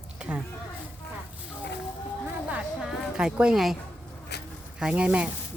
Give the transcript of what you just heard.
ค่ะ 5 บาทค่ะ ขายกล้วยไง ขายไงแม่?